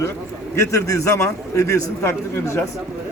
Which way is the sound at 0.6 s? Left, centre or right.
Left.